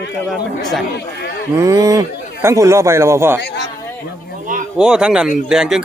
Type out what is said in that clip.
แต่ว่ามันสั่น ทั้งคุณรอไปแล้วบ่พ่อ โอ้ทั้งนั้นแดงจึง